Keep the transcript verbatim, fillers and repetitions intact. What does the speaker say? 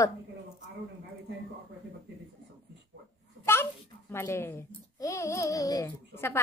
Ten. Mali. Mali. Isa pa.